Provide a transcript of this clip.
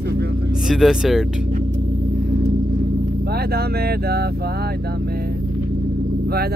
Se der certo. Vai dar merda, vai dar merda. Vai dar.